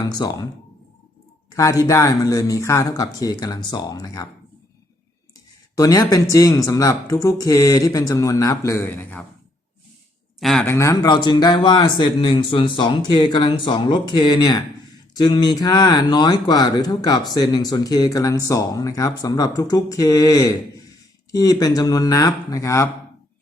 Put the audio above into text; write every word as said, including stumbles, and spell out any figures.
ลังสอง ค่าที่ได้มันเลยมีค่าเท่ากับ k กำลังสองนะครับ ตัวนี้เป็นจริงสำหรับทุกๆ k ที่เป็นจำนวนนับเลยนะครับ อ่าดังนั้นเราจึงได้ว่าเศษหนึ่งส่วน สอง k กำลังสองลบ k เนี่ยจึงมีค่าน้อยกว่าหรือเท่ากับเศษหนึ่งส่วน k กำลังสองนะครับสำหรับทุกๆ k ที่เป็นจำนวนนับนะครับ